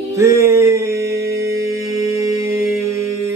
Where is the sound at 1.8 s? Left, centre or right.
Centre.